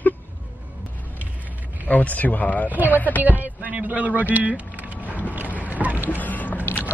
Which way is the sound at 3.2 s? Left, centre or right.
Right.